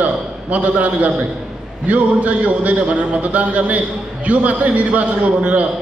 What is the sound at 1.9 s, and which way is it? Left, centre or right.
A man's voice, right.